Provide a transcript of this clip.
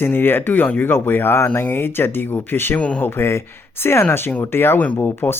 စဉ်နေတဲ့အတုအယောင်ရွေးကောက်ပွဲဟာနိုင်ငံရေးအကျပ်အတည်းကိုဖြေရှင်းဖို့မဟုတ်ဘဲစစ်အာဏာရှင်ကိုတရားဝင်ဖို့ဖော်